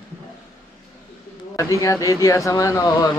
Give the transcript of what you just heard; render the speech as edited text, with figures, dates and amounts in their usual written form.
दादी के यहाँ दे दिया सामान और।